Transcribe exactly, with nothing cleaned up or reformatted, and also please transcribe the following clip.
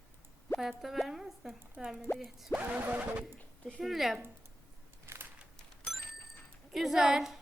Hayatta vermez de. Vermedi, geç. Şimdi. Güzel.